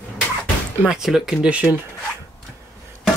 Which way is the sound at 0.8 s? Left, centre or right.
Centre.